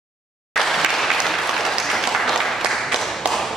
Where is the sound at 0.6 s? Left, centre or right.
Centre.